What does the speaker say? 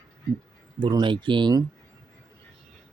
Brunei king.